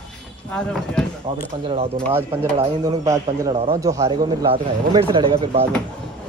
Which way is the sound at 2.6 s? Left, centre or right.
Centre.